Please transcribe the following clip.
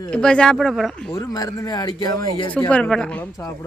இப்போ சாப்பிட போகிறோம். ஒரு மருந்துமே அடிக்காம சூப்பர் பழம். சாப்பிட.